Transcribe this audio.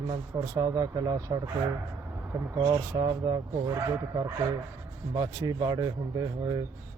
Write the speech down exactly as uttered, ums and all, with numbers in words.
انندپور صاحب دا قلعہ چھڈ کے، چمکور صاحب دا گھور یدھ کر کے، ماچھیواڑے ہوندے ہوئے۔